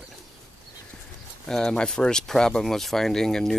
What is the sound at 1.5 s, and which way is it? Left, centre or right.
Speech, centre.